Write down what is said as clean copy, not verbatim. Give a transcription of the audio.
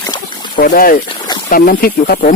พอได้ตำน้ำพริกอยู่ครับผม